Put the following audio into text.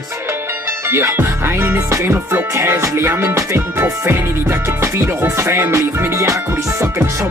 Yeah, I ain't in this game to flow casually. I'm inventing profanity that can feed a whole family. If mediocrity sucking chump.